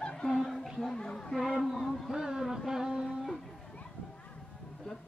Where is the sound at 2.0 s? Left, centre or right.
Centre.